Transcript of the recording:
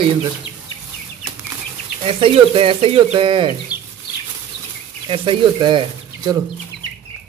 अंदर। ऐसा ही होता है, ऐसा ही होता है, ऐसा ही होता है। चलो।